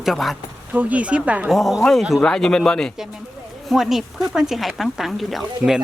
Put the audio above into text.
เจ้าบาท ถูก20 บาท โอ้ยถูกหลายอยู่แม่นบ่นี่ จะแม่นงวดนี้เพื่อเพิ่นสิให้ปังๆอยู่ดอก แม่น